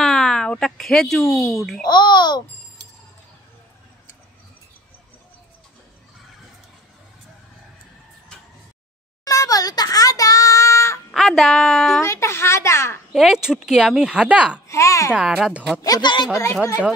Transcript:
ওটা খেজুর। ও মা বলো তো আদা। আদা। তুমি এটা হাদা। এই ছুটকি, আমি হাদা? হ্যাঁ। দাঁড়া, ধর ধর ধর ধর ধর।